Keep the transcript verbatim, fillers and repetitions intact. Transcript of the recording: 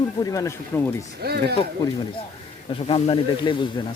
পরিমাণে শুকনো মরিচ, ব্যাপক পরিমাণে। দর্শক, আমদানি দেখলেই বুঝবেন।